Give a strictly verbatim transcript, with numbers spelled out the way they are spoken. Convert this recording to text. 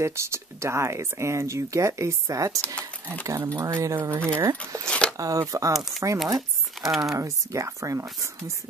Stitched Dies, and you get a set, I've got them right over here, of uh, framelits. Uh, was, yeah, framelits.